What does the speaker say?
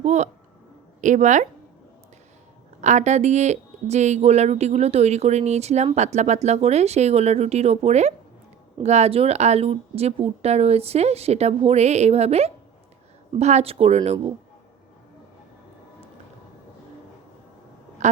এবার আটা দিয়ে যেই গোলা রুটিগুলো তৈরি করে নিয়েছিলাম পাতলা পাতলা করে, সেই গোলা রুটির ওপরে গাজর আলুর যে পুরটা রয়েছে সেটা ভরে এভাবে ভাজ করে নেব।